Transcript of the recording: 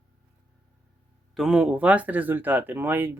Тому у вас результати мають